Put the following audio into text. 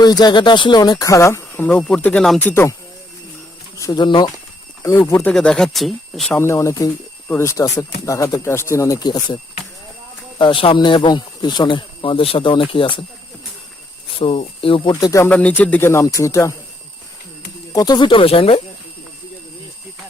এই জায়গাটা আসলে অনেক খারাপ, আমরা উপর থেকে নামছি তো সেজন্য আমি উপর থেকে দেখাচ্ছি। সামনে অনেকেই টুরিস্ট আছে, ঢাকা থেকে আসছেন অনেকেই আছে, সামনে এবং পিছনে আমাদের সাথে অনেকেই আছে। সো এই উপর থেকে আমরা নিচের দিকে নামছি। এটা কত ফিট হবে শাহিন ভাই?